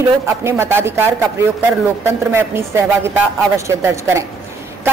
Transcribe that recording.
लोग अपने मताधिकार का प्रयोग कर लोकतंत्र में अपनी सहभागिता अवश्य दर्ज करें।